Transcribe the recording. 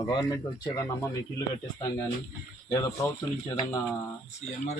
Government వచ్చేదన్నా అమ్మ మీకు ఇల్లు కట్టిస్తాం కానీ, లేదా ప్రభుత్వం నుంచి ఏదన్నా.